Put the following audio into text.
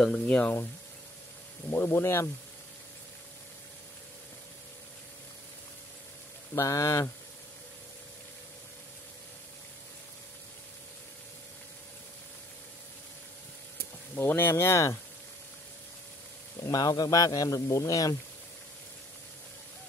Được nhiều. Mỗi 4 em. 3 4 em nhá. Thông báo các bác em được 4 em.